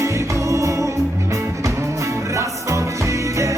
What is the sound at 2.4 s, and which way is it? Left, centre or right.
Music, right.